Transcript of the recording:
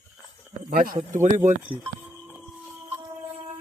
ভাই, সত্যি করেই বলছি।